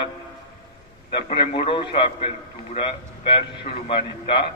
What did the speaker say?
La premurosa apertura verso l'umanità.